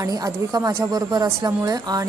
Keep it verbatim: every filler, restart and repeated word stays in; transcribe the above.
आणि अद्विका माझ्याबरोबर असल्यामुळे आणि.